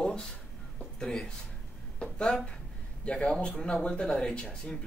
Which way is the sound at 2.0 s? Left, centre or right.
Left.